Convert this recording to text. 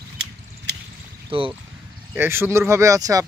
তো সুন্দরভাবে আছে।